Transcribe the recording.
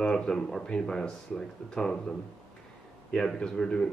A lot of them are painted by us, like a ton of them. Yeah, because we're doing.